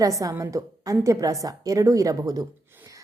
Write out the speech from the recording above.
ಪ್ರಾಸ ಮತ್ತು ಅಂತ್ಯಪ್ರಾಸ ಎರಡೂ ಇರಬಹುದು.